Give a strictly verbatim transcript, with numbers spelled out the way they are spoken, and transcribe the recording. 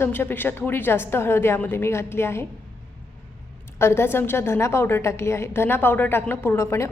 चमच्यापेक्षा थोडी जास्त हळद यामध्ये मी घातली आहे. अर्धा चमचा धना पावडर टाकली आहे. धना पावडर टाकणं पूर्णपणे.